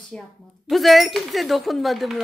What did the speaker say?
Şey yapmadım. Bu sefer kimse dokunmadı.